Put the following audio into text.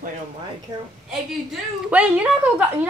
Playing on my account. If you do, Wait, you're not gonna.